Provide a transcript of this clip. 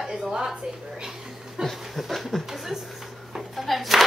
Is a lot safer. Is this Sometimes.